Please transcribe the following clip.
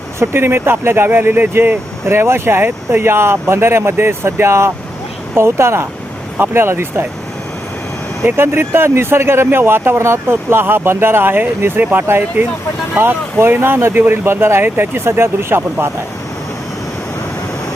सुट्टीनिमित्त आपल्या गावी आलेले जे रहिवासी आहेत, तर या बंधाऱ्यामध्ये सध्या पोहताना आपल्याला दिसत आहेत. एकंदरीत निसर्गरम्य वातावरणातला हा बंधारा आहे. निसरे फाटा येथील हा कोयना नदीवरील बंधारा आहे. त्याची सध्या दृश्य आपण पाहत आहे.